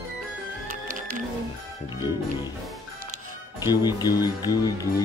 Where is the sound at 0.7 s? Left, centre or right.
Right.